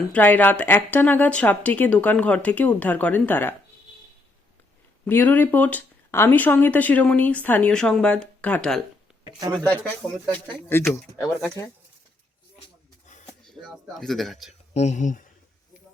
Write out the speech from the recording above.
প্রায় রাত 1টা নাগাদ সাপটিকে দোকান ঘর থেকে উদ্ধার করেন তারা। ব্যুরো রিপোর্ট, আমি সংহিতা শিরোমণি, স্থানীয় সংবাদ, ঘাটাল। এই তো। একবার কাছে। এই তো দেখাচ্ছে। হুম হুম।